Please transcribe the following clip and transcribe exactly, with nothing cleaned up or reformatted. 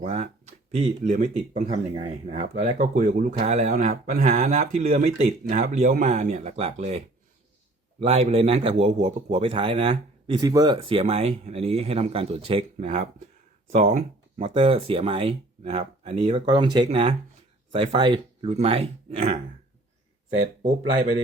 ว่าพี่เรือไม่ติดต้องทำยังไงนะครับตอนแรกก็คุยกับคุณลูกค้าแล้วนะครับ ปัญหานะครับที่เรือไม่ติดนะครับเลี้ยวมาเนี่ยหลักๆเลย ไล่ไปเลยนะตั้งแต่หัวหัวหัวไปท้ายนะ receiver เสียไหมอันนี้ให้ทำการตรวจเช็คนะครับ สองมอเตอร์เสียไหมนะครับ อันนี้ก็ต้องเช็คนะ สายไฟหลุดไหมอ่า เสร็จปุ๊บไล่ไป